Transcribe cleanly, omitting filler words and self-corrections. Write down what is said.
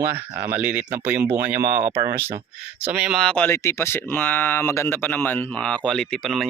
Maliliit na po yung bunga niya mga ka-farmers, no. So may mga quality pa, mga maganda pa naman, mga quality pa naman.